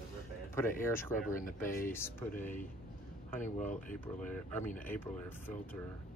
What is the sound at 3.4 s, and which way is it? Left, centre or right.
Speech, left.